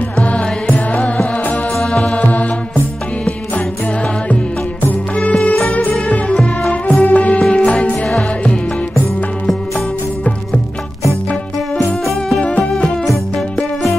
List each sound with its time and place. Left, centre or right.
0.2 s music: left
5.3 s music: left
12.4 s music: left
13.0 s music: centre